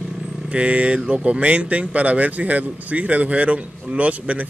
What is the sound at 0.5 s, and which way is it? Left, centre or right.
Speech, right.